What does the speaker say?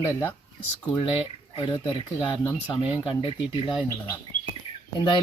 അല്ല, സ്കൂളിലെ ഓരോ തിരക്ക് കാരണം സമയം കണ്ടെത്തിയിട്ടില്ല എന്നുള്ളതാണ്. എന്തായാലും.